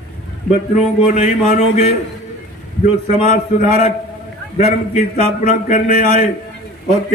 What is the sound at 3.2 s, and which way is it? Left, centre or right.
Speech, left.